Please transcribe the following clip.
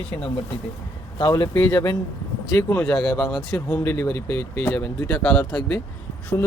সেই নাম্বারটিতে, তাহলে পেয়ে যাবেন যে কোনো জায়গায় বাংলাদেশের হোম ডেলিভারি পেয়ে যাবেন। দুইটা কালার থাকবে সুন্দর।